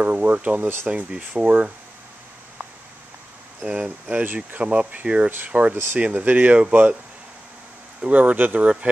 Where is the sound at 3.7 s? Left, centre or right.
Right.